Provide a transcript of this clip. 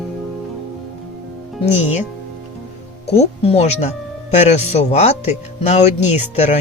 Ні. Куб можна пересувати на одній стороні.